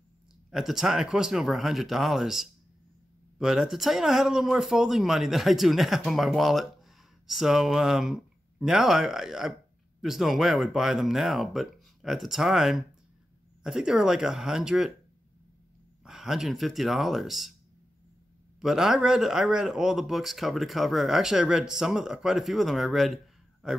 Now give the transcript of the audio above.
At the time, it cost me over $100. But at the time, you know, I had a little more folding money than I do now in my wallet. So now I there's no way I would buy them now. But at the time, I think they were like $100, $150. But I read all the books cover to cover. Actually, I read quite a few of them. I read